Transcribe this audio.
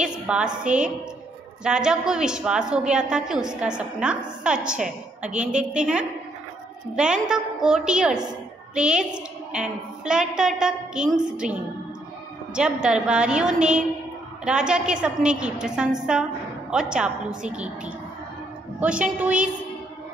इस बात से राजा को विश्वास हो गया था कि उसका सपना सच है। अगेन देखते हैं। When the courtiers praised and flattered the king's dream, जब दरबारियों ने राजा के सपने की प्रशंसा और चापलूसी की थी। Question 2 is,